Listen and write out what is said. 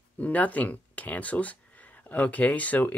Nothing cancels. Okay, so